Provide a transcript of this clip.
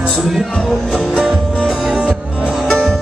To know.